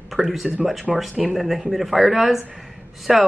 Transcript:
Produces much more steam than the humidifier does. So